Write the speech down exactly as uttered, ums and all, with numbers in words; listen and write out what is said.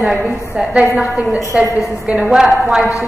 No research, there's nothing that says this is going to work. Why should